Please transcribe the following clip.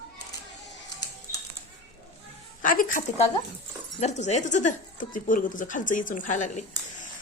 काय बी खाते का ग? धर तुझं, हे तुझं धर. तुझी पोरग तुझं खालचं इचून खायला लागले.